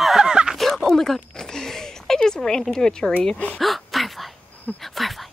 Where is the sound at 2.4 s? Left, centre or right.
Centre.